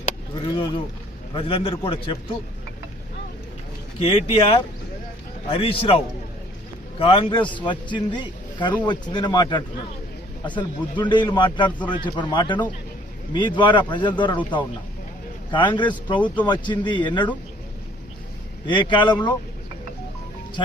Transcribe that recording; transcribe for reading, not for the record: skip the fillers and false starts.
ఈరోజు ప్రజలందరూ కూడా చెప్తూ, కేటీఆర్, హరీష్ రావు కాంగ్రెస్ వచ్చింది కరువు వచ్చిందని మాట్లాడుతున్నారు. అసలు బుద్ధుండేలు మాట్లాడుతున్నారు చెప్పిన మాటను మీ ద్వారా ప్రజల ద్వారా అడుగుతా ఉన్నా. కాంగ్రెస్ ప్రభుత్వం వచ్చింది ఎన్నడు, ఏ కాలంలో?